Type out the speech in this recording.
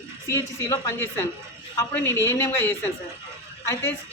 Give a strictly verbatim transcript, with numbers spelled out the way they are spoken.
సిహెచ్సిలో పనిచేశాను. అప్పుడు నేను ఏఎన్ఎంగా చేశాను సార్. అయితే.